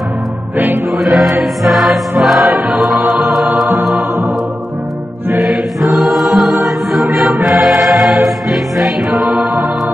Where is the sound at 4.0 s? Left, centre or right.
Right.